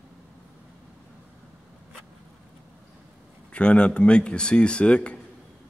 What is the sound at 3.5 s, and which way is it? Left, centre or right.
Speech, centre.